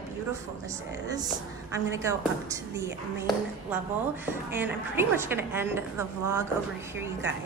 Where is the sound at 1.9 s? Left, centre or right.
Centre.